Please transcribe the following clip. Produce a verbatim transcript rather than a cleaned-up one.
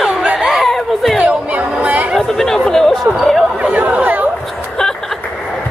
É, você. O meu não é? Eu também não. Eu falei, oxe, o meu? Não é.